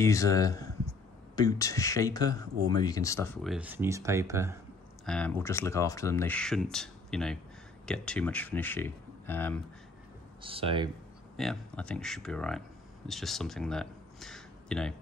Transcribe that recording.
Use a boot shaper, or maybe you can stuff it with newspaper, or just look after them. They shouldn't, you know, get too much of an issue. So yeah, I think it should be all right. It's just something that, you know,